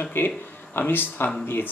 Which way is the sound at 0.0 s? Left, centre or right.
Left.